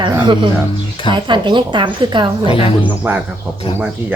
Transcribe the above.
ครับ หลายท่านก็ยังตามคือเก่านะคะ ขอบคุณมากๆครับขอบคุณมากที่